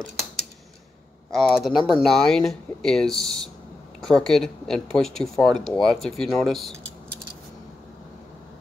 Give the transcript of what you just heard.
The number 9 is crooked and pushed too far to the left, if you notice.